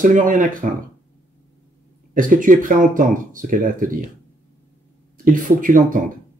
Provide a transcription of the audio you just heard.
Absolument rien à craindre. Est-ce que tu es prêt à entendre ce qu'elle a à te dire? Il faut que tu l'entendes.